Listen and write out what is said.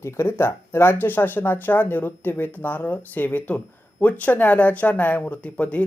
करिता राज्य शासनाच्या निवृत्तीवेतनार्ह सेवेतून उच्च न्यायालयाच्या न्यायमूर्तीपदी.